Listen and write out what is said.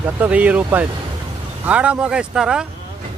జత 1000 రూపాయలు. ఆడ మగ ఇస్తారా?